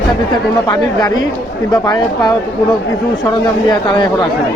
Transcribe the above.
সার্ভিসের কোনো পানির গাড়ি কিংবা পায়ে কোনো কিছু সরঞ্জাম নিয়ে তারা এখন আসেনি।